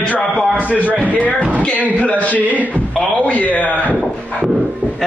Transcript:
Drop boxes right here. Gaming plushie. Oh yeah.